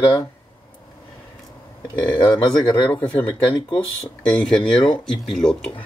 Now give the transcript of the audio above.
Era, además de guerrero, jefe de mecánicos e ingeniero y piloto.